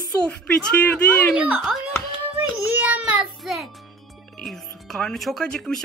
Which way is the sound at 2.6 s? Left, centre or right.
Right.